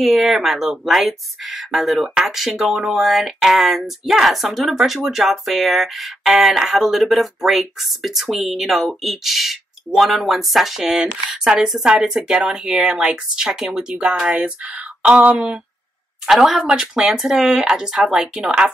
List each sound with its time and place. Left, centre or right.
0.0 s speech: centre
16.3 s speech: centre